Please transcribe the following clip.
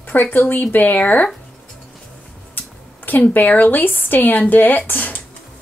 Prickly Bear. Can barely stand it.